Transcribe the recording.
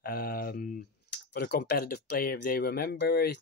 For the competitive player, if they remember,